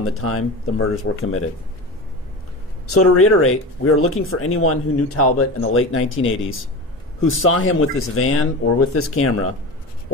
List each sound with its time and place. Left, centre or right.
0.0 s speech: left
2.9 s speech: left